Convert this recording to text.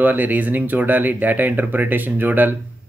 Reasoning చూడాలి, data interpretation చూడాలి.